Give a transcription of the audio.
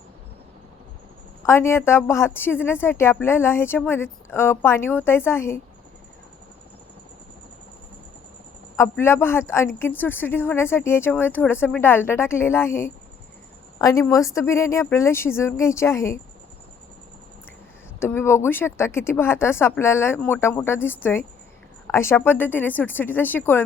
आणि आता भात शिजण्यासाठी आपल्याला ह्याच्यामध्ये पाणी ओतायचं आहे. आपला भात आणखीन सुटसुटीत होण्यासाठी ह्याच्यामध्ये थोडंसं मी डालडा टाकलेला आहे आणि मस्त बिर्याणी आपल्याला शिजवून घ्यायची आहे. तुम्ही बघू शकता किती भात असा आपल्याला मोठा मोठा दिसतोय. अशा पद्धतीने सुटसुटीत अशी कोळंबी.